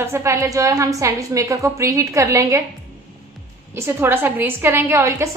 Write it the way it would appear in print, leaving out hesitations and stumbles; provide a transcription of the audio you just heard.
सबसे पहले जो है हम सैंडविच मेकर को प्रीहीट कर लेंगे। इसे थोड़ा सा ग्रीस करेंगे ऑयल के।